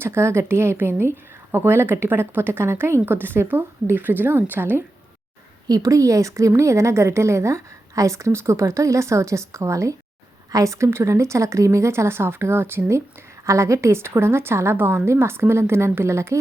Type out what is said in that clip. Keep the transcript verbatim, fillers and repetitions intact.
చక్కగా గట్టిగా అయిపోయింది. ఒకవేళ గట్టి పడకపోతే కనుక ఇంకొద్దిసేపు డీప్ ఫ్రిడ్జ్లో ఉంచాలి. ఇప్పుడు ఈ ఐస్ క్రీమ్ని ఏదైనా గరిటె లేదా ఐస్ క్రీమ్ స్కూపర్తో ఇలా సర్వ్ చేసుకోవాలి. ఐస్ క్రీమ్ చూడండి, చాలా క్రీమీగా చాలా సాఫ్ట్గా వచ్చింది. అలాగే టేస్ట్ కూడా చాలా బాగుంది. మస్క్ మిలన్ తినని పిల్లలకి.